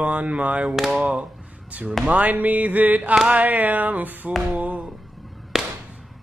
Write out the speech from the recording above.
On my wall to remind me that I am a fool.